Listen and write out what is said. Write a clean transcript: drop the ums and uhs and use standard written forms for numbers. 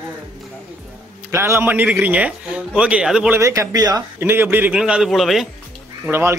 பிளான்லாம் பண்ணியிருக்கிறீங்க. ஓகே, அது போலவே கப்பியா இன்னைக்கு எப்படி இருக்கணும், அது போலவே உங்களோட வாழ்க்கை.